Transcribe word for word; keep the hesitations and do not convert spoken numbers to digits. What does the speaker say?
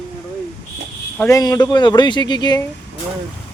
അതെങ്ങോട്ട് പോയി? എവിടെ വീശിക്കേ?